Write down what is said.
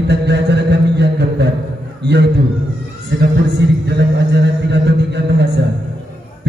Tanda acara kami yang keempat, yaitu sekapur sirih dalam acara pidato tiga bahasa.